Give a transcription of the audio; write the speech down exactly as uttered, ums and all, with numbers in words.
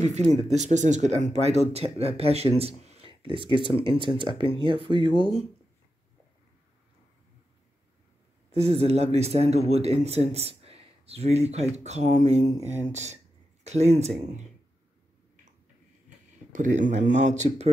Feeling that this person's got unbridled uh, passions. Let's get some incense up in here for you all. This is a lovely sandalwood incense. It's really quite calming and cleansing. Put it in my mouth to